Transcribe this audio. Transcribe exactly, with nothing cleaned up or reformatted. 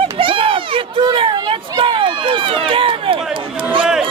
Come on, get through there. Let's go. Do some damage.